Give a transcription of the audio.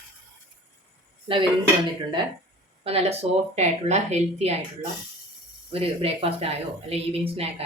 നല്ല വെന്ത് വന്നിട്ടുണ്ട്. അപ്പോൾ നല്ല സോഫ്റ്റ് ആയിട്ടുള്ള ഹെൽത്തി ആയിട്ടുള്ള ഒരു ബ്രേക്ക്ഫാസ്റ്റ് ആയോ അല്ലെങ്കിൽ ഈവനിങ് സ്നാക്ക്.